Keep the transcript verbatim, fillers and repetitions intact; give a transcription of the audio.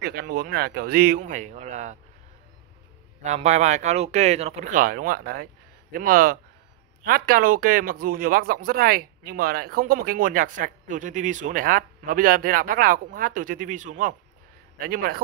Tiệc ăn uống là kiểu gì cũng phải gọi là làm vài bài karaoke cho nó phấn khởi đúng không ạ? Đấy. Nhưng mà hát karaoke mặc dù nhiều bác giọng rất hay nhưng mà lại không có một cái nguồn nhạc sạch từ trên tivi xuống để hát. Mà bây giờ em thấy là bác nào cũng hát từ trên tivi xuống đúng không? Đấy, nhưng mà lại không.